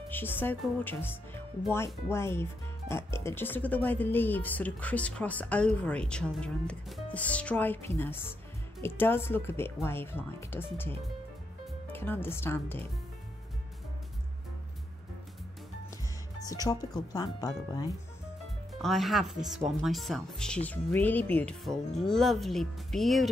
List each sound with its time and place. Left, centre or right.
0.1 s speech: centre
16.4 s speech: centre
18.7 s speech: centre